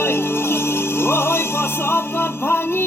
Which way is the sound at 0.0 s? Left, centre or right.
Left.